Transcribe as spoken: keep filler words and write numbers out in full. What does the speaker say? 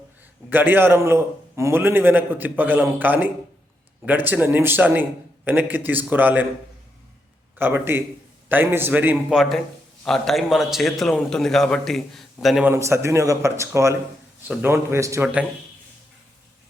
గడియారంలో ముళ్ళుని వెనక్కు తిప్పగలం, కానీ గడిచిన నిమిషాన్ని వెనక్కి తీసుకురాలేం. కాబట్టి time is very important. ఆ టైం మన చేతిలో ఉంటుంది కాబట్టి దాన్ని మనం సద్వినియోగపరచుకోవాలి. So don't waste your time.